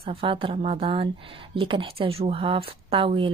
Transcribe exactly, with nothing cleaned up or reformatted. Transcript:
وصفات رمضان اللي كنحتاجوها في الطاولة.